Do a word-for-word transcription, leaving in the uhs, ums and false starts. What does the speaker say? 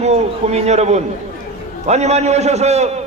구민 여러분, 많이 많이 오셔서.